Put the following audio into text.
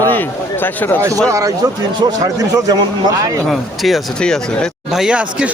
400 টাকা। 250, 250, 300, 350 যেমন মাল। হ্যাঁ, ঠিক আছে, ঠিক আছে। ভাইয়া আজকে।